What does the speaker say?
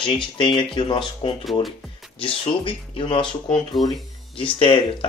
A gente tem aqui o nosso controle de sub e o nosso controle de estéreo, tá?